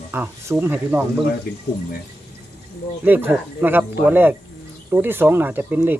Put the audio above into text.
อ้าวซูมให้พี่น้องเบิ่ง เป็นกลุ่มไหม เลข6นะครับ ตัวแรก ตัวที่สองน่าจะเป็นเลข